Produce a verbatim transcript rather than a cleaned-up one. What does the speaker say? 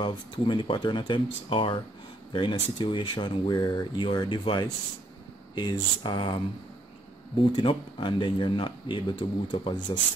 Have too many pattern attempts, or you're in a situation where your device is um, booting up and then you're not able to boot up as a